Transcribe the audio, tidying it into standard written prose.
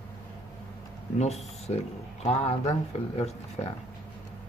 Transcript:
نص القاعدة في الارتفاع.